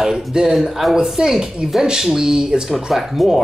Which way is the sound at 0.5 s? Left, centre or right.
Centre.